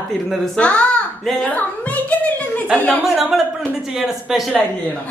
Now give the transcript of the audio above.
ഇരുന്നത്. സോ നമ്മളെപ്പോഴും എന്ത് ചെയ്യണം, സ്പെഷ്യൽ ആയിട്ട് ചെയ്യണം.